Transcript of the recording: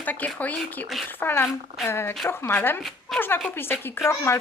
Takie choinki utrwalam krochmalem. Można kupić taki krochmal.